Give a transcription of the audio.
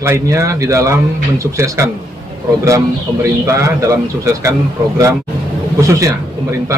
Lainnya di dalam mensukseskan program pemerintah, dalam mensukseskan program khususnya pemerintah.